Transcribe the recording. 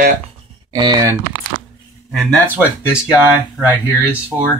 And that's what this guy right here is for.